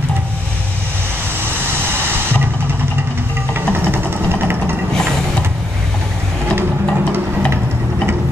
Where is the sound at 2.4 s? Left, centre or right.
Right.